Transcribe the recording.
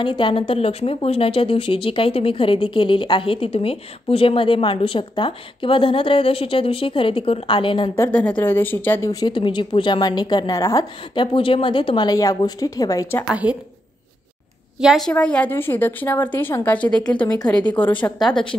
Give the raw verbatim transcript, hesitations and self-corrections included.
आणि त्यानंतर लक्ष्मीपूजनाच्या दिवशी जी काही तुम्ही खरेदी केलेली आहे ती तुम्ही पूजेमध्ये मांडू शकता किंवा धनत्रयोदशीच्या दिवशी खरेदी करून आल्यानंतर धनत्रयोदशीच्या दिवशी तुम्ही जी पूजा मांडणी करणार आहात त्या पूजेमध्ये तुम्हाला या गोष्टी ठेवायच्या आहेत. याशिवाय या दिवशी दक्षिणावर्ती शंखाची देखील तुम्ही खरेदी करू शकता. दक्षिण.